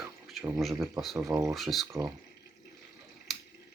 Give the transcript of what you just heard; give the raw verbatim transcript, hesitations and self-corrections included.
Chciałbym, żeby pasowało wszystko.